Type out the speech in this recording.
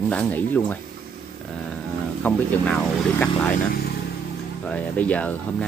Cũng đã nghỉ luôn rồi, không biết chừng nào đi cắt lại nữa. Rồi bây giờ hôm nay.